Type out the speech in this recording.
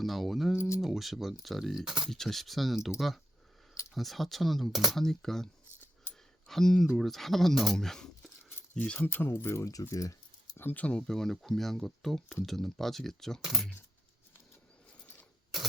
나오는 50원짜리 2014년도가 한 4,000원 정도는 하니까 한 롤에서 하나만 나오면 이 3,500원 중에 3,500원에 구매한 것도 본전은 빠지겠죠.